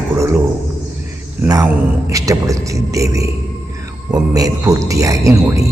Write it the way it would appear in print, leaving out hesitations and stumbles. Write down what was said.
ಕೊಡಲು ನಾವು ಇಷ್ಟಪಡುತ್ತಿದ್ದೇವೆ. ಒಮ್ಮೆ ಪೂರ್ತಿಯಾಗಿ ನೋಡಿ.